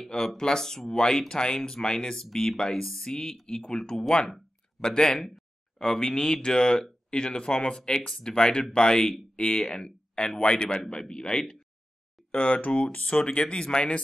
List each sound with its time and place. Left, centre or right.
0.4 s speech: centre
12.3 s speech: left